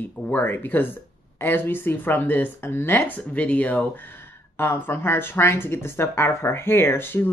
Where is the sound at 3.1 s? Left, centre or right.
Centre.